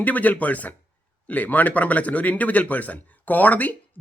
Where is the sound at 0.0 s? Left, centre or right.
Left.